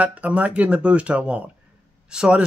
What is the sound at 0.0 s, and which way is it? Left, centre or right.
Speech, right.